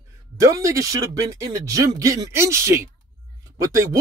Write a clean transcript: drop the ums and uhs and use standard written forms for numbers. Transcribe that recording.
Them niggas should have been in the gym getting in shape. But they